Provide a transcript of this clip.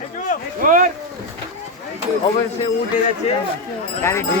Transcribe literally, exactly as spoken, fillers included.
অবশ্যই উঠে যাচ্ছে গাড়ি।